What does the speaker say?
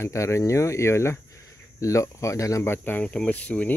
Antaranya ialah lok hak dalam batang tembesu ni.